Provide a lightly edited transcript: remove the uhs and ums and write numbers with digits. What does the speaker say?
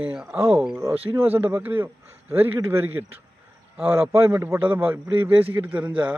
ஓ Srinivasan பக்கரையோ, very good very good, அவர் appointment போட்டால் தான் இப்படி பேசிக்கிட்டு தெரிஞ்சால்.